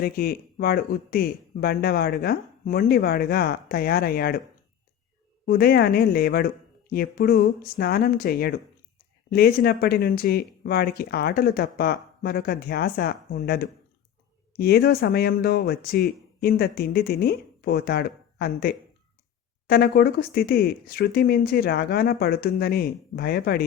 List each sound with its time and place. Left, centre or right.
0.0 s speech: left
5.5 s speech: left